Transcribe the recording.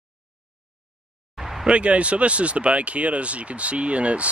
Right guys, so this is the bag here, as you can see, and it's